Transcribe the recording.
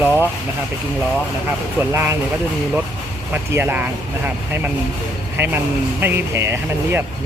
ล้อนะครับไปกลึงล้อนะครับ ส่วนรางเนี่ยก็จะมีรถมาเจียรางนะครับ ให้มันไม่มีแผลให้มันเรียบ